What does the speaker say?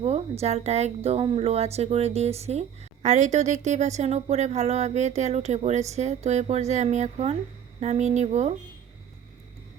জালটা একদম লো আঁচে করে দিয়েছি। আর এই তো দেখতেই পাচ্ছেন উপরে ভালোভাবে তেল উঠে পড়েছে। তো এ পর্যায়ে আমি এখন নামিয়ে নিব।